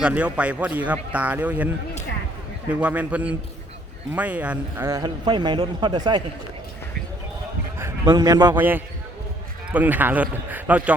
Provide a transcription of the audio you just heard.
ก็เลี้ยวไปพอดีครับ ตาเลี้ยวเห็น นึกว่าแม่นเพิ่น ไม่อันไฟไหม้รถมอเตอร์ไซค์ เบิ่งแม่นบ่พ่อใหญ่ เบิ่งหน้ารถเราจ้อง